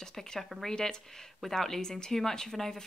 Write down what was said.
Just pick it up and read it without losing too much of an